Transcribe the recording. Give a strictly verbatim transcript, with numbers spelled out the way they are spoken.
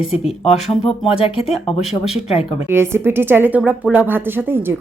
Recipe অসম্ভব মজার খেতে, অবশ্যই অবশ্যই ট্রাই করবে। রেসিপিটি চাইলে তোমরা পোলাও ভাতের সাথে এনজয়।